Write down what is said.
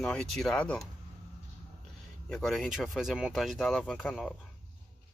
Retirado, ó. E agora a gente vai fazer a montagem da alavanca nova.